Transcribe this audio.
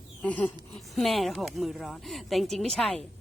แม่เราบอกมือร้อน แต่จริงๆไม่ใช่